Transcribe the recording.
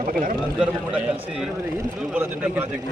అందరం కూడా కలిసి జువ్వలదిన్నె ప్రాజెక్టు.